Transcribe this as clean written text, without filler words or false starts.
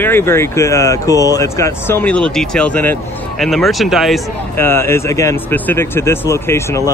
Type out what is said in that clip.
Very, very cool. It's got so many little details in it. And the merchandise is, again, specific to this location alone.